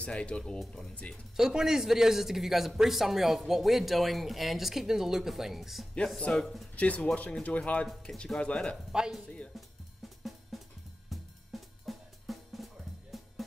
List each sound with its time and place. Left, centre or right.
0.0 s speech: left
1.3 s a man's voice: centre
6.3 s speech: centre
8.9 s speech: centre
10.0 s drum kit: centre
11.8 s drum: centre
13.1 s drum kit: centre